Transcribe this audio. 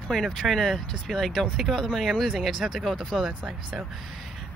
Point of trying to just be like, don't think about the money I'm losing. I just have to go with the flow. That's life. So.